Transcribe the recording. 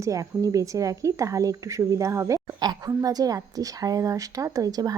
যে এখনই বেছে রাখি, তাহলে একটু সুবিধা হবে। তো এখন বাজে রাত্রি 10:30। তো এই যে।